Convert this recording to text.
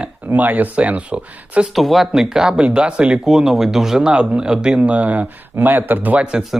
Має сенсу. Це 100-ваттний кабель, да, силіконовий, довжина 1 метр 20.